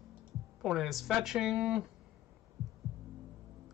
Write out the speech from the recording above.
Opponent is fetching.